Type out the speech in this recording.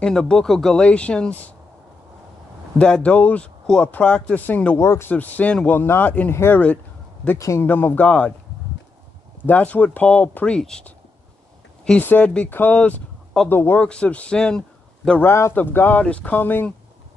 In the book of Galatians that those who are practicing the works of sin will not inherit the kingdom of God. That's what Paul preached. He said because of the works of sin, the wrath of God is coming.